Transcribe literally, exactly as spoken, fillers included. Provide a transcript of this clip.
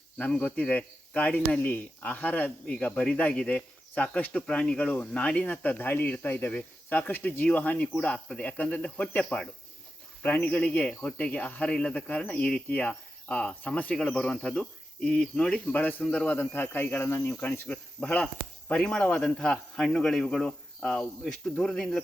ನಮ್ಗೆ ಗೊತ್ತಿದೆ, ಕಾಡಿನಲ್ಲಿ ಆಹಾರ ಈಗ ಬರಿದಾಗಿದೆ. ಸಾಕಷ್ಟು ಪ್ರಾಣಿಗಳು ನಾಡಿನತ್ತ ದಾಳಿ ಇಡ್ತಾ ಇದ್ದಾವೆ. ಸಾಕಷ್ಟು ಜೀವಹಾನಿ ಕೂಡ ಆಗ್ತದೆ. ಯಾಕಂತಂದರೆ ಹೊಟ್ಟೆಪಾಡು, ಪ್ರಾಣಿಗಳಿಗೆ ಹೊಟ್ಟೆಗೆ ಆಹಾರ ಇಲ್ಲದ ಕಾರಣ ಈ ರೀತಿಯ ಆ, ಸಮಸ್ಯೆಗಳು ಬರುವಂಥದ್ದು. ಈ ನೋಡಿ, ಬಹಳ ಸುಂದರವಾದಂತಹ ಕಾಯಿಗಳನ್ನು ನೀವು ಕಾಣಿಸಿಕೊಳ್ಳ, ಬಹಳ ಪರಿಮಳವಾದಂತಹ ಹಣ್ಣುಗಳು ಇವುಗಳು. ಆ, ಎಷ್ಟು ದೂರದಿಂದಲೂ.